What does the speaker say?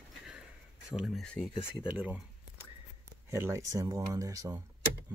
So let me see, you can see that little headlight symbol on there. So I'm